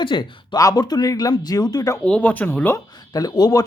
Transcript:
আছে? তো আবর্তনী লিখলাম, যেহেতু এটা ও বচন হলো, তাহলে ও।